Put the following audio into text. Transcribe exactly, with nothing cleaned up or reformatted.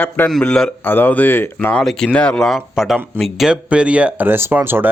Captain Miller, அதாவது நாளைக்கு நேரம்லாம் படம் மிகப்பெரிய ரெஸ்பான்ஸோட.